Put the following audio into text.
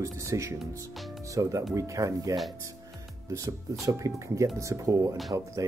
Decisions so that we can get so people can get the support and help that they